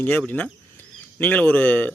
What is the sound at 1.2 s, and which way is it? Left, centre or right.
Speech, left.